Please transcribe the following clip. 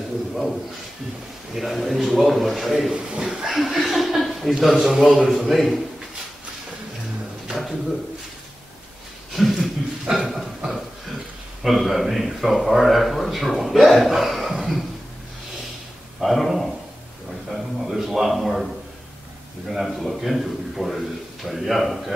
Good welding. You know, he's a welder by trade. He's done some welding for me. And not too good. What does that mean? It fell apart afterwards or what? Yeah. I don't know. I don't know. There's a lot more they're gonna have to look into before they just say, yeah, okay.